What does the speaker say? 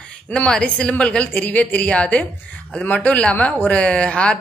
இந்த மாதிரி சிலும்பல்கள் தெரியவே தெரியாது. அது மட்டும் இல்லாமல் ஒரு ஹேர்.